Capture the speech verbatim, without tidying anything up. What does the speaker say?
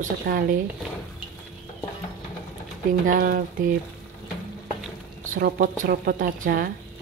Sekali, tinggal di seruput-seruput aja.